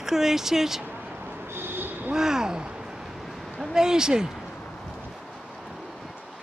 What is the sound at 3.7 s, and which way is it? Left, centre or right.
Speech, centre.